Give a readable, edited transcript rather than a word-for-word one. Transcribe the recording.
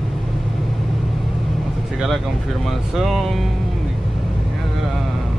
Vamos a checar la confirmación. Niagara.